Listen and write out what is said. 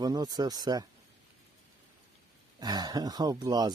Воно це все облазить.